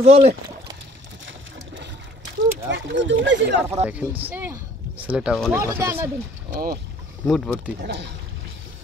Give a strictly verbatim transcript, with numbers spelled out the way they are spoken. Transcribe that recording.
দেখেন ছেলেটা অনেক মাছ উঠেছে, মুঠ ভর্তি।